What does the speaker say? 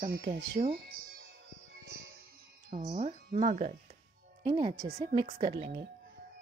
सम cashew और मगध। इन्हें अच्छे से मिक्स कर लेंगे।